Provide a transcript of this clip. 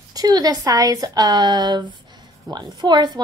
to the size of 1/4,